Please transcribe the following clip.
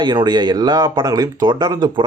என்னுடைய எல்லா படங்களையும் தொடர்ந்து.